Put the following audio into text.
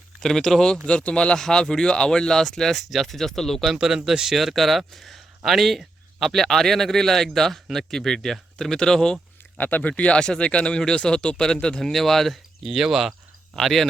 तर मित्र हो, जर तुम्हाला हा व्हिडिओ आवडला असल्यास जास्तीत जास्त लोकांपर्यंत शेअर करा आणि आपल्या आर्यनगरीला एकदा नक्की भेट द्या. तर मित्र हो, आता भेटूया अशाच एका नवीन व्हिडिओसह. तोपर्यंत धन्यवाद. येवा आर्य.